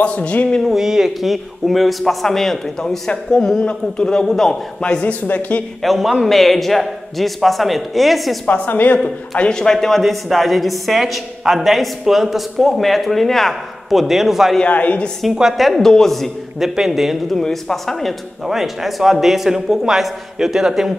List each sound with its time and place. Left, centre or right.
0.0 s speech: left
0.6 s a woman's voice: centre
5.0 s speech: left
5.8 s a woman's voice: centre
8.5 s speech: left
9.4 s a woman's voice: centre
14.7 s speech: left
15.3 s a woman's voice: centre
16.5 s a woman's voice: centre
17.4 s a man's voice: centre
18.5 s a woman's voice: centre